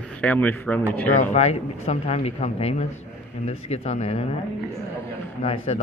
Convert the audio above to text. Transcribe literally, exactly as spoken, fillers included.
Family-friendly channel. Bro, if I sometime become famous and this gets on the internet, and I said.